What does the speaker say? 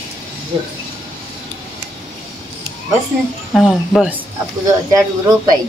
બસ ને? હા, બસ. આપણું તો ઝાડવું રોપાઈ.